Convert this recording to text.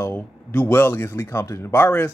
do well against elite competition. Barez